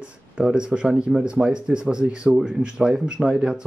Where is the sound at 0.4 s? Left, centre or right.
Centre.